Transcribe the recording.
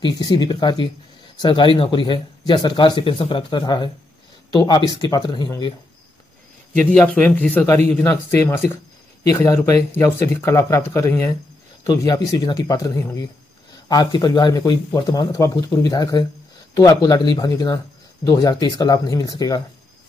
की किसी भी प्रकार की सरकारी नौकरी है या सरकार से पेंशन प्राप्त कर रहा है तो आप इसके पात्र नहीं होंगे। यदि आप स्वयं किसी सरकारी योजना से मासिक 1000 रुपये या उससे अधिक का लाभ प्राप्त कर रही हैं तो भी आप इस योजना की पात्र नहीं होंगी। आपके परिवार में कोई वर्तमान अथवा भूतपूर्व विधायक है तो आपको लाडली बहन योजना 2023 का लाभ नहीं मिल सकेगा।